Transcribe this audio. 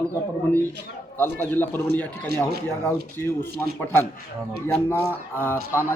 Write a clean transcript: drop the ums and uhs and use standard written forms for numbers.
तालुका परभणी, तालुका जिल्हा परभणी या ठिकाणी आहोत. या गावचे उस्मान पठाण यांना ताना.